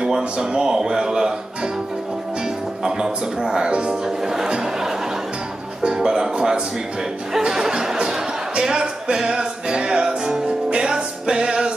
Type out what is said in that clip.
Want some more? Well, I'm not surprised. But I'm quite sleepy. It's business. It's business.